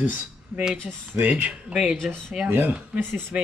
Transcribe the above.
Vages. Vage? Vages, yeah. Yeah. Mrs.